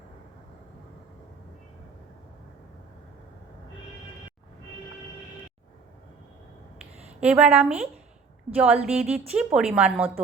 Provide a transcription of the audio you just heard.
এবার আমি জল দিয়ে দিচ্ছি পরিমাণ মতো।